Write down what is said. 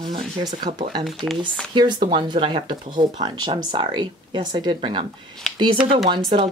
Here's a couple empties. Here's the ones that I have to hole punch. I'm sorry. Yes, I did bring them. These are the ones that I'll